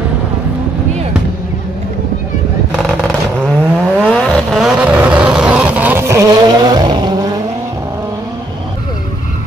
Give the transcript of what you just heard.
Here.